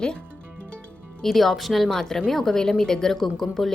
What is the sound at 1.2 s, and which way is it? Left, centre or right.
Speech, centre.